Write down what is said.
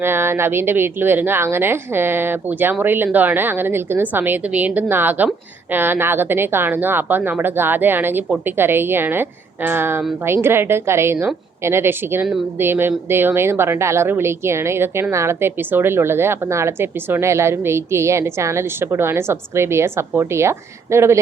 നവീന്റെ വീട്ടിൽ വരുന്നു. അങ്ങനെ പൂജാമുറിയിൽ എന്തോ ആണ്. അങ്ങനെ നിൽക്കുന്ന സമയത്ത് വീണ്ടും നാഗത്തിനെ കാണുന്നു. അപ്പം നമ്മുടെ ഗാഥയാണെങ്കിൽ പൊട്ടിക്കരയുകയാണ്, ഭയങ്കരമായിട്ട് കരയുന്നു. എന്നെ രക്ഷിക്കണം ദൈവമേ എന്ന് പറഞ്ഞിട്ട് അലറി വിളിക്കുകയാണ്. ഇതൊക്കെയാണ് നാളത്തെ എപ്പിസോഡിലുള്ളത്. അപ്പം നാളത്തെ എപ്പിസോഡിനെ എല്ലാവരും വെയിറ്റ് ചെയ്യുക. എന്റെ ചാനൽ ഇഷ്ടപ്പെടുവാണെങ്കിൽ സബ്സ്ക്രൈബ് ചെയ്യുക, സപ്പോർട്ട് ചെയ്യുക. നിങ്ങളുടെ